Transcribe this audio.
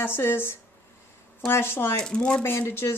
Glasses, flashlight, more bandages.